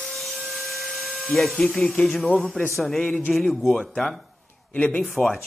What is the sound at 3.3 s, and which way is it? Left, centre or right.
Speech, centre.